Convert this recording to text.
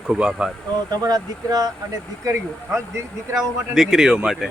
ખૂબ આભાર. તો તમારા દીકરા અને દીકરીઓ, ખાસ દીકરાઓ માટે નથી. દીકરીઓ માટે.